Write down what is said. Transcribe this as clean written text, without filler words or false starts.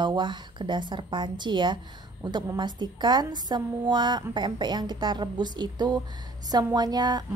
Bawah ke dasar panci ya, untuk memastikan semua empek-empek yang kita rebus itu semuanya.